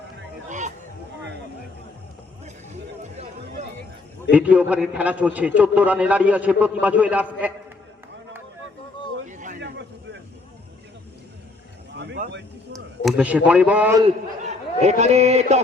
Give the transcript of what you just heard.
দ্বিতীয় ওভারের খেলা চলছে, 14 রানে দাঁড়িয়ে আছে প্রতিমা জুয়েলার্স। উন্মেষের পরে বল, এখানে।